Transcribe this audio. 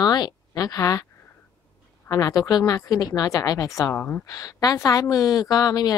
อยนะคะ ความหนาตัวเครื่องมากขึ้นเล็กน้อยจาก iPad 2 ด้านซ้ายมือก็ไม่มี